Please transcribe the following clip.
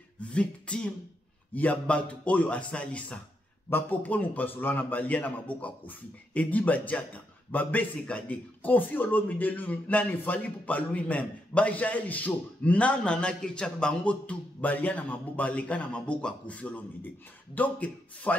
Victime ya bato oyo asalisa. Bapopole Mopasolo wana balia na maboko ya Koffi, Edi Badiata, Babesekade, Koffi Olomide lui, nani, Fally Ipupa lui-même, Bajael Show, Nana na Ketchup, bango tout balia na maboko, baleka na maboko ya Koffi Olomide. Donc Fally.